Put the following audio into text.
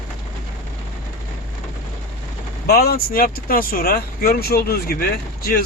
Bağlantısını yaptıktan sonra görmüş olduğunuz gibi cihaz